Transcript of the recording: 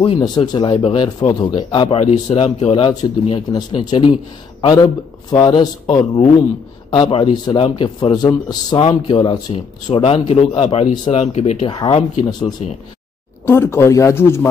कोई नस्ल चलाए बगैर फौत हो गए। आप अलैहिस्सलाम की औलाद से दुनिया की नस्लें चली। अरब, फ़ारस और रोम आप अलैहिस्सलाम के फ़र्जंद साम की औलाद से हैं। सूडान के लोग आप अलैहिस्सलाम के बेटे हाम की नस्ल से हैं। तुर्क और याजूज।